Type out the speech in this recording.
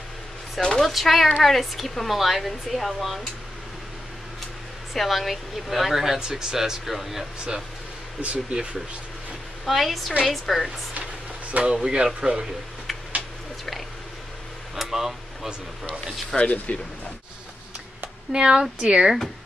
So we'll try our hardest to keep them alive and see how long we can keep them alive for. Never had success growing up, so this would be a first. Well, I used to raise birds. So we got a pro here. That's right. My mom wasn't a pro, and she probably didn't feed them enough. Now, dear.